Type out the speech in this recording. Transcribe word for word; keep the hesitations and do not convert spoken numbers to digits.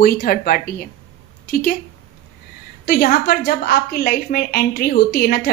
वही third party है, ठीक है। तो यहाँ पर जब आपकी लाइफ में एंट्री होती है ना।